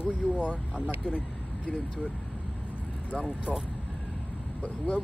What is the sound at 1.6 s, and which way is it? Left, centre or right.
Speech, left.